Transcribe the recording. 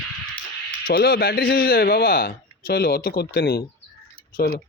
চলো, ব্যাটারি শেষ হয়ে যাবে বাবা, চলো, অত করতে নেই, চলো।